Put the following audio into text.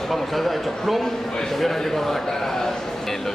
Vamos, ha hecho plum y todavía no ha llegado a la cara. Lo